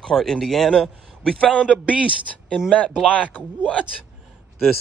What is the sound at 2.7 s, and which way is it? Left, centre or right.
Speech, left.